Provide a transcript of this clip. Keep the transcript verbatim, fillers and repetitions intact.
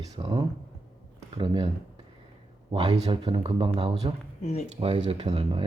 있어. 그러면 y절편은 금방 나오죠? 네. y절편 얼마예요?